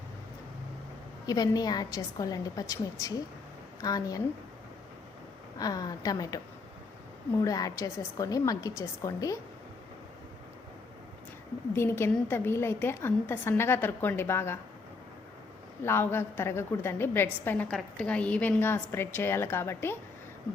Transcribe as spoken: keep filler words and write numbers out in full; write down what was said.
ఇవన్నీ యాడ్ చేసుకోవాలండి. పచ్చిమిర్చి, ఆనియన్, టమాటో మూడు యాడ్ చేసేసుకొని మగ్గిచ్చేసుకోండి. దీనికి ఎంత వీలైతే అంత సన్నగా తరుక్కోండి, బాగా లావుగా తరగకూడదండి. బ్రెడ్స్ పైన కరెక్ట్గా ఈవెన్గా స్ప్రెడ్ చేయాలి కాబట్టి.